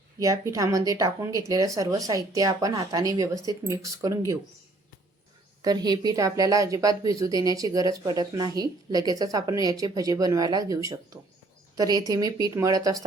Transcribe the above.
या पिठामध्ये टाकून घेतलेलं सर्व साहित्य आपण हाताने व्यवस्थित मिक्स करून घेऊ. तर हे पीठ आपल्याला अजिबात भिजू देण्याची गरज पडत नाही, लगेचच आपण याचे भजे बनवायला घेऊ शकतो. तर येथे मी पीठ मळत असताना.